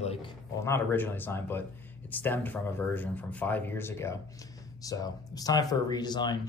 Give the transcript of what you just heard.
Like, well, not originally designed, but it stemmed from a version from 5 years ago. So it was time for a redesign.